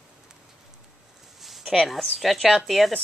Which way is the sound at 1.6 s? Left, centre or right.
Centre.